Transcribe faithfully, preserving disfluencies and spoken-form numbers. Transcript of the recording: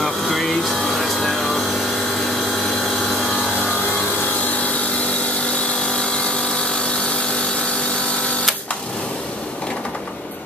Half degrees, that's now.